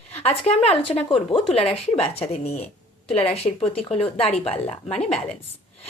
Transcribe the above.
আজকে আমরা আলোচনা করব তুলা রাশির বাচ্চাদের নিয়ে। তুলা রাশির প্রতীক হলো দাড়িপাল্লা, মানে ব্যালেন্স।